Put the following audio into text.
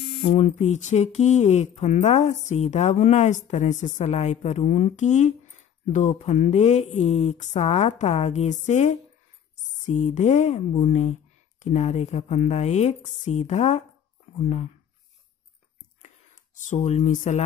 ऊन पीछे की, एक फंदा सीधा बुना। इस तरह से सलाई पर ऊन की, दो फंदे एक साथ आगे से सीधे बुने, किनारे का फंदा एक सीधा बुना। 16वीं सलाई।